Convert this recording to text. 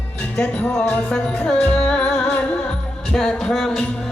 จะทอสังขารจะทำ